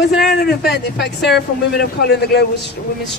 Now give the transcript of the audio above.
Was at an event, in fact, Sarah from Women of Color in the Global Women's